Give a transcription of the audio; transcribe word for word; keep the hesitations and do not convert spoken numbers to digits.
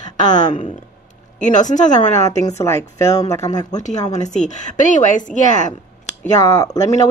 Um, you know, sometimes I run out of things to like film. Like I'm like, what do y'all wanna see? But anyways, yeah, y'all, let me know.